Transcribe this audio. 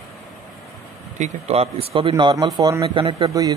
ठीक है। तो आप इसको भी नॉर्मल फॉर्म में कनेक्ट कर दो। ये।